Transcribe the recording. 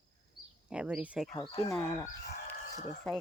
ยายบ่ได้ใส่ข้าวปีหน้าละ สิได้ใส่